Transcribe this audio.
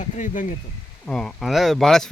ಸಕ್ಕರೆ ಇದ್ದಂಗೆ ಇರ್ತದೆ. ಹಾಂ, ಅಂದರೆ ಭಾಳ.